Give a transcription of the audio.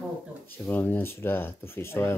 Sebelumnya sudah tufi soe.